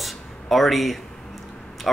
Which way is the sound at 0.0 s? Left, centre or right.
Centre.